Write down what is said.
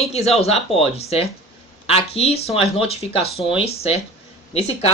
Quem quiser usar pode, certo? Aqui são as notificações, certo? Nesse caso